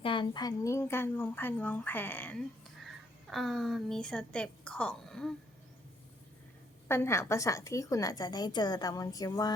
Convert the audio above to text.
การ planning การวางแผน มี step ของ ปัญหาอุปสรรคที่คุณอาจจะได้เจอ แต่มนคิดว่า